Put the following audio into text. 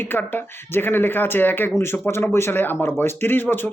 কার্ডটা, যেখানে লেখা আছে 1/1/1995 সালে আমার বয়স 30 বছর।